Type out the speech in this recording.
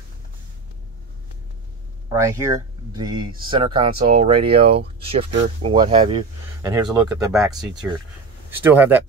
Right here, the center console, radio, shifter, and what have you. And here's a look at the back seats here. Still have that.